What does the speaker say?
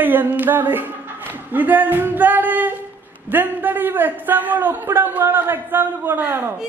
എന്താണ് ഇതെന്താണ് ഇതെന്താണ് ഈ എക്സാമുകൾ ഒപ്പിടാൻ പോകണോ അതോ എക്സാമിന് പോണതാണോ?